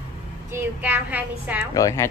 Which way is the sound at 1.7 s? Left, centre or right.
Centre.